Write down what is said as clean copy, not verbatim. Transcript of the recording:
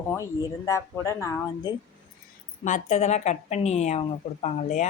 இருந்தால் கூட நான் வந்து மற்றதெல்லாம் கட் பண்ணி அவங்க கொடுப்பாங்க இல்லையா?